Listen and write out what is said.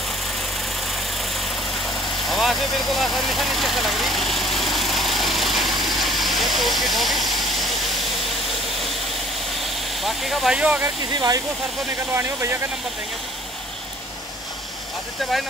हवा से बिल्कुल आसानी से नीचे से लग रही। ये टूल किट होगी। बाकी का भाइयों अगर किसी भाई को सरसों निकलवानी हो भैया का नंबर देंगे अभी आदित्य भाई।